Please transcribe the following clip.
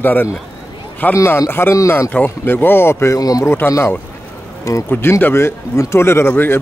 Darenne har nan taw me go pe ngomro tanawe ko jinda be gun tole dara be.